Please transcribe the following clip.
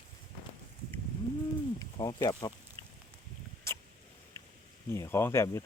ของแซ่บครับ นี่ของแซ่บอยู่